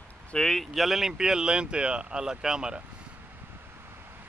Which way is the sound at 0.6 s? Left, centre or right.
Centre.